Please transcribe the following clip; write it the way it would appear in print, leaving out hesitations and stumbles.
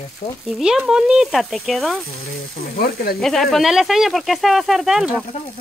Y bien bonita te quedó. Por eso, mejor que la de Esa, ponerle seña porque esta va a ser de algo.